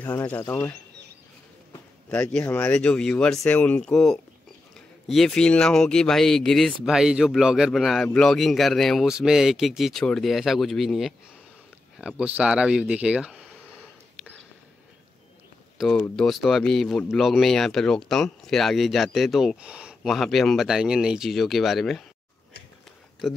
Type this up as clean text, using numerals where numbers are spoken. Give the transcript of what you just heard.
दिखाना चाहता हूँ मैं, ताकि हमारे जो व्यूअर्स हैं उनको ये फील ना हो कि भाई गिरीश भाई जो ब्लॉगिंग कर रहे हैं वो उसमें एक एक चीज़ छोड़ दिया, ऐसा कुछ भी नहीं है। आपको सारा व्यू दिखेगा। तो दोस्तों अभी वो ब्लॉग में यहाँ पर रोकता हूँ, फिर आगे जाते हैं तो वहाँ पे हम बताएंगे नई चीज़ों के बारे में। तो।